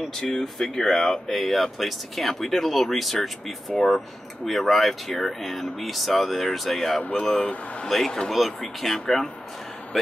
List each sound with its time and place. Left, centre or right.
0.1 s speech: centre
7.0 s speech: left
8.3 s speech: centre